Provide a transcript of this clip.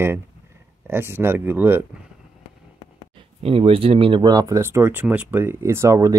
That's just not a good look. Anyways, didn't mean to run off of that story too much, but it's all related.